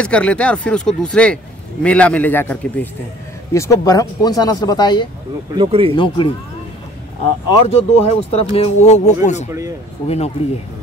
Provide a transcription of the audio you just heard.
कर लेते हैं और फिर उसको दूसरे मेला में ले जा करके बेचते हैं। इसको कौन सा नस्ल बताइए? नौकरी। नौकरी। और जो दो है उस तरफ में वो कौन सा? वो भी नौकरी है।